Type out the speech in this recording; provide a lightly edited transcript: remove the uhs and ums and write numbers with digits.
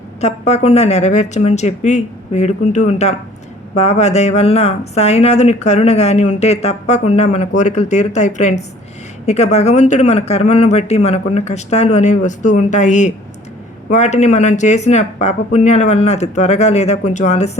తప్పకుండా నెరవేర్చమని చెప్పి వేడుకుంటూ ఉంటాం. బాబా దయ వలన, సాయినాథుని కరుణ కానీ ఉంటే తప్పకుండా మన కోరికలు తీరుతాయి ఫ్రెండ్స్. ఇక భగవంతుడు మన కర్మలను బట్టి మనకున్న కష్టాలు అనేవి వస్తూ ఉంటాయి. వాటిని మనం చేసిన పాపపుణ్యాల వలన అతి త్వరగా లేదా కొంచెం ఆలస్యం.